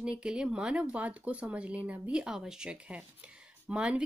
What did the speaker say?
के लिए मानववाद को समझ लेना भी आवश्यक है। मानविक।